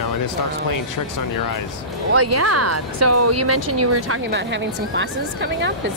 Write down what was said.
And it starts playing tricks on your eyes. Well, yeah. So you mentioned you were talking about having some classes coming up. Is